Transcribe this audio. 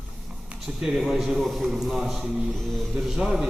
4 майже роки в нашій державі.